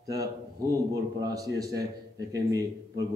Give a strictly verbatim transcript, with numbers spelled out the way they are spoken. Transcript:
Të humbur për arsye se e kemi.